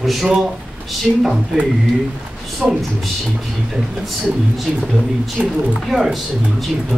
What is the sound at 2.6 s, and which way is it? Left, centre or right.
Speech, centre.